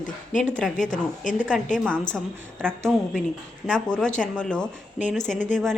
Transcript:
నేను ద్రవ్యతను, ఎందుకంటే మాంసం, రక్తం ఊబిని. నా పూర్వజన్మలో నేను శనిదేవాలయంలో.